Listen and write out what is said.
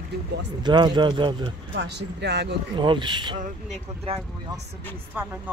U Bosni. Da. Vašeg dragog. Odlično. Nekoj dragoj osobi, stvarno je.